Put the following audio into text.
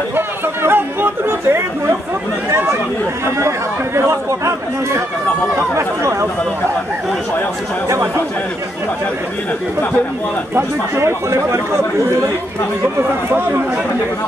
Eu conto no dedo, eu conto no dedo aí. Posso contar? Começa com o Joel. O Joel, Rogério domina, trabalha a bola, despachou a bola.